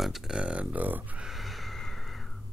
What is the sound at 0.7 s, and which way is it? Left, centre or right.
Speech, right.